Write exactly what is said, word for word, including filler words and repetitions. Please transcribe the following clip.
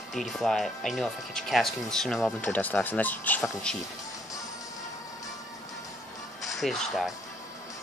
Beautifly. I know if I catch a Cascoon, it's gonna evolve into a Dustox, and that's just fucking cheap. Please just die.